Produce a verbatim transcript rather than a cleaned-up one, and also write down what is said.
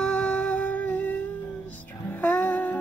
Is